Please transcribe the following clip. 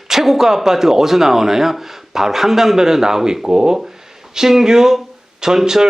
최고가 아파트가 어디서 나오나요? 바로 한강변에서 나오고 있고, 신규 전철